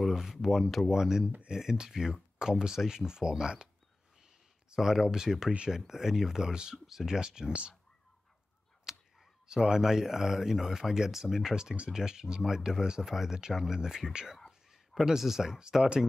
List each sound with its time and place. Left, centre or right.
0.1 s speech: centre
4.7 s speech: centre
8.9 s a sound: centre
9.5 s speech: centre